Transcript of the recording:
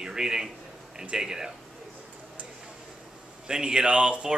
You're reading and take it out. Then you get all four.